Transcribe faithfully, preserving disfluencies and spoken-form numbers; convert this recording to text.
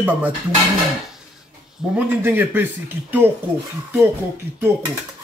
Bamatungulu, bomoni ndenge epesi kitoko, kitoko, kitoko.